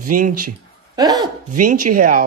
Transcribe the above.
20. Hã? 20 real.